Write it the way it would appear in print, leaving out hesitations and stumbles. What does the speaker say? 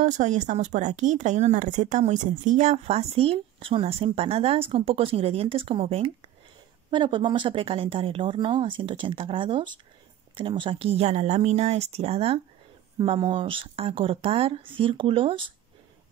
Hoy estamos por aquí trayendo una receta muy sencilla, fácil. Son unas empanadas con pocos ingredientes, como ven. Bueno, pues vamos a precalentar el horno a 180 grados. Tenemos aquí ya la lámina estirada. Vamos a cortar círculos.